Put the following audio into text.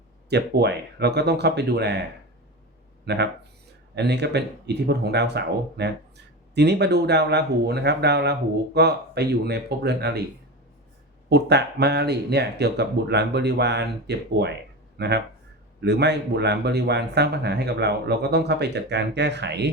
เจ็บป่วย เราก็ต้องเข้าไปดูแล นะครับ อันนี้ก็เป็นอิทธิพลของดาวเสาร์นะ ทีนี้มาดูดาวราหูนะครับ ดาวราหูก็ไปอยู่ในภพเรือนอริ ปุตตะมาริเนี่ยเกี่ยวกับบุตรหลานบริวารเจ็บป่วยนะครับ หรือไม่บุตรหลานบริวารสร้างปัญหาให้กับเรา เราก็ต้องเข้าไปจัดการแก้ไข